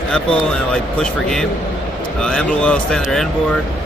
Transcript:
Apple and like push for game. Amblowhale standard end board.